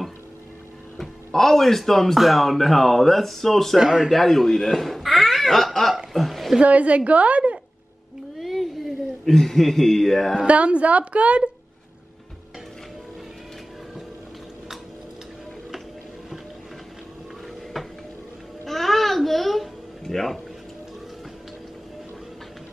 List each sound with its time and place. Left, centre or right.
1.0 s speech: centre
3.7 s a man's voice: centre
4.1 s speech: centre
6.1 s a sound: centre
6.6 s a woman's voice: right
8.4 s a sound: centre
10.4 s a woman's voice: right
17.8 s a sound: centre
18.7 s music: centre